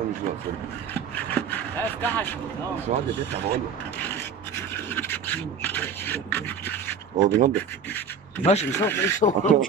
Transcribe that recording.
مش ناقص. لا افتحها عشان مش راضي تفتح بقول لك. هو بينضف. ماشي بيصور.